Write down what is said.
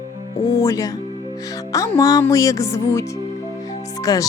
Оля. А маму як звуть? Скажи.